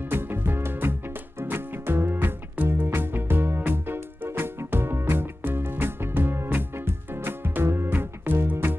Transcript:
(no speech)